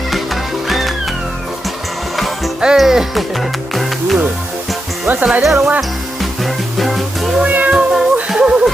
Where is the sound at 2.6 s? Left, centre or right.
Centre.